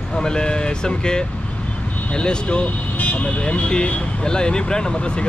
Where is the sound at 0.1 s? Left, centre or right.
Centre.